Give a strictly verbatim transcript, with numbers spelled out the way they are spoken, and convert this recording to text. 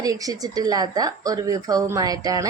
പരീക്ഷിച്ചിട്ടില്ലാത്ത ഒരു വിഭവമായിട്ടാണ്.